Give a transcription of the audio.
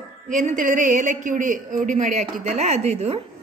ಏನಂತ ಹೇಳಿದ್ರೆ ಏಲಕ್ಕಿ ಹುಡಿ ಮಾಡಿ ಹಾಕಿದ್ದೆಲ್ಲ ಅದು ಇದು.